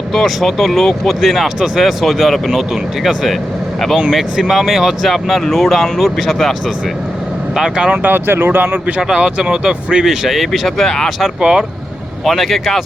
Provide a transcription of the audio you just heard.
শত শত লোক প্রতিদিন আসতেছে সৌদি আরবে নতুন, ঠিক আছে? এবং ম্যাক্সিমামই হচ্ছে আপনার লোড আনলোড ভিসাতে আসতেছে। তার কারণটা হচ্ছে লোড আনলোড ভিসাটা হচ্ছে মূলত ফ্রি ভিসা। এই ভিসাতে আসার পর অনেকে কাজ